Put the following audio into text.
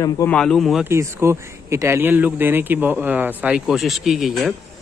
हमको मालूम हुआ कि इसको इटालियन लुक देने की सारी कोशिश की गई है।